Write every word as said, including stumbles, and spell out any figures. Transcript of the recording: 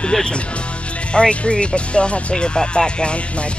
Position. All right, groovy, but still hustle your butt back down to my